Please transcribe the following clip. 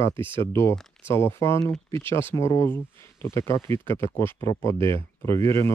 До целофану під час морозу, то така квітка також пропаде. Провірено.